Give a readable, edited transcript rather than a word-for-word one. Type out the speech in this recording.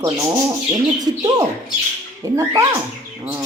என்ன சித்து, என்னப்பா?